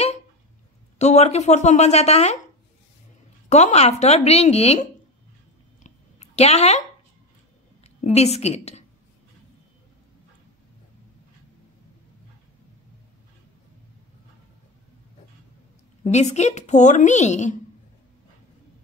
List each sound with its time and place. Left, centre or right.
0.9 s a woman's voice: left
3.4 s a woman's voice: left
5.9 s a sound: left
7.8 s a woman's voice: left
16.0 s a woman's voice: left